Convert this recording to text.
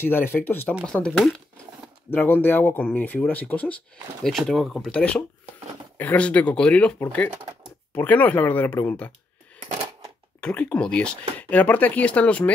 Dar efectos, están bastante cool. Dragón de agua con minifiguras y cosas. De hecho, tengo que completar eso. Ejército de cocodrilos, ¿por qué? ¿Por qué no es la verdadera pregunta? Creo que hay como 10. En la parte de aquí están los